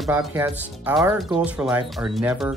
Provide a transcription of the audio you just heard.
Bobcats, our goals for life are never